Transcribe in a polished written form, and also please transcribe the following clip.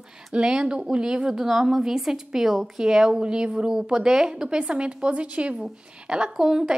Lendo o livro do Norman Vincent Peale, que é o livro O Poder do Pensamento Positivo. Ela conta